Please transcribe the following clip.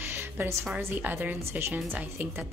But as far as the other incisions, I think that